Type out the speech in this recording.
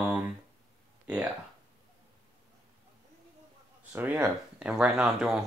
Yeah. So yeah, and right now I'm doing